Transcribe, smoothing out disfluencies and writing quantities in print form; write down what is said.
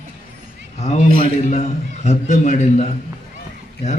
ಹಾವ ಮಾಡಿಲ್ಲ, ಹದ್ದು ಮಾಡಿಲ್ಲ. ಯಾರು.